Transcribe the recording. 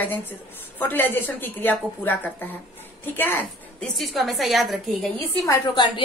Fertilisation की क्रिया को पूरा करता है। ठीक है, इस चीज को हमेशा याद रखिएगा। इसी माइटोकॉन्ड्रिया।